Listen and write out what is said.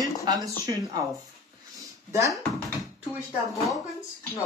Alles schön auf. Dann tue ich da morgens noch.